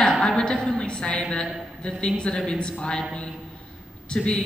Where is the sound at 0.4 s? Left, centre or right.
Centre.